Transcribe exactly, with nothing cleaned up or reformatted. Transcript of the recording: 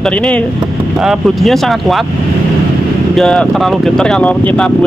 Ini uh, bodinya sangat kuat, nggak terlalu getar kalau kita buat.